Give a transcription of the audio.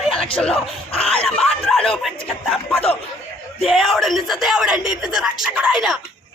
ఎలక్షన్లో ఆయన మాత్రం అనుభవించక తప్పదు. దేవుడు నిజ దేవుడు అండి, నిజ రక్షకుడు ఆయన.